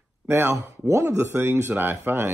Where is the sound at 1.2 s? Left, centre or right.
Right.